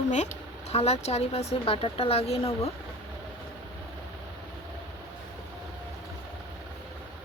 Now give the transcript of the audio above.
প্রথমে থালার চারিপাশে বাটারটা লাগিয়ে নেব।